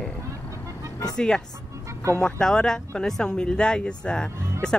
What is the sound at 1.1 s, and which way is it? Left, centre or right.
Speech, centre.